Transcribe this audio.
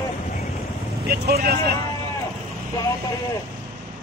ये छोड़ दिया उसने।